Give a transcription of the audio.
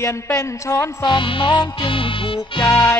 ยนเป็นช้อนส้อมน้องจึงถูกใจ